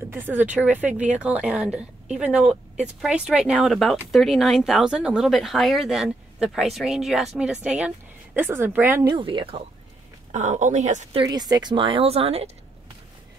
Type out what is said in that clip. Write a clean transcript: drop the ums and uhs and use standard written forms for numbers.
This is a terrific vehicle, and even though it's priced right now at about $39,000, a little bit higher than the price range you asked me to stay in, this is a brand new vehicle. Only has 36 miles on it.